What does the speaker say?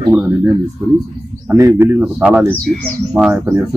నిర్ణయం తీసుకొని అన్ని బిల్డింగ్లకు తాళాలు వేసి మా యొక్క నిరసన.